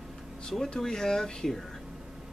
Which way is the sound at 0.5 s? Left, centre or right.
Centre.